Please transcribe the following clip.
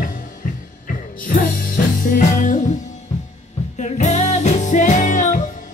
Trust yourself, love yourself.